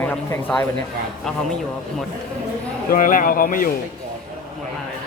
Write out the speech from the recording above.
ครับแข้งซ้ายวันนี้ เอาเขาไม่อยู่ครับหมด ช่วงแรกๆเอาเขาไม่อยู่ หมดมาเลย